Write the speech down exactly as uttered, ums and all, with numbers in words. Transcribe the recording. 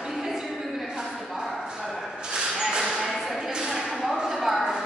Because you're moving across the bar. Okay. And and so he doesn't wanna come over the bar.